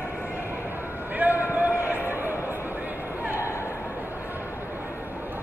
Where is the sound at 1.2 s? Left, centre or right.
Right.